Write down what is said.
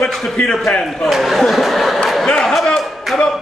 Switch to Peter Pan pose. Now, how about